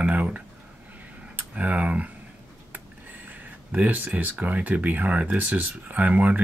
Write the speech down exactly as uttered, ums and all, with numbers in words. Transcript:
Out. Um, this is going to be hard. This is, I'm wondering.